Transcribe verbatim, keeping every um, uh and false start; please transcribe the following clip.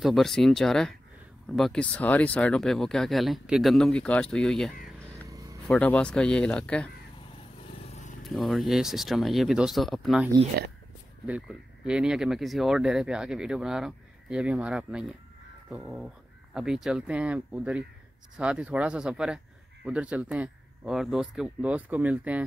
तो बरसीन चारा है और बाकी सारी साइडों पे वो क्या कह लें कि गंदम की काश्त हुई हुई है। फोर्ट अब्बास का ये इलाका है और ये सिस्टम है, ये भी दोस्तों अपना ही है बिल्कुल। ये नहीं है कि मैं किसी और डेरे पे आके वीडियो बना रहा हूँ, ये भी हमारा अपना ही है। तो अभी चलते हैं उधर ही, साथ ही थोड़ा सा सफ़र है, उधर चलते हैं और दोस्त के दोस्त को मिलते हैं।